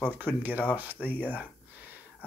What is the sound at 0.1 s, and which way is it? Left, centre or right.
Speech, right.